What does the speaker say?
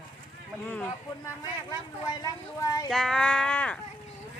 ขอบคุณมากมากๆร่ำรวยร่ำรวย จ้า